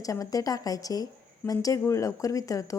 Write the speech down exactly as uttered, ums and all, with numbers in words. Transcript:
त्याच्यामध्ये टाकायचे, म्हणजे गूळ लवकर वितळतो.